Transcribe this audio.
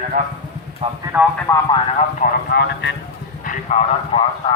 นะครับครับพี่น้องที่มาใหม่นะครับถอดรองเท้าในเต็นท์สีขาวด้านขวาตาม